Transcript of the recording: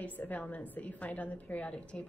Types of elements that you find on the periodic table.